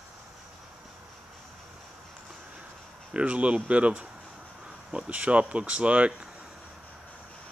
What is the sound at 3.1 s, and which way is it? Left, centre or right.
Speech, right.